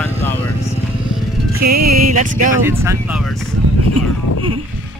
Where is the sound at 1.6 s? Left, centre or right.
Right.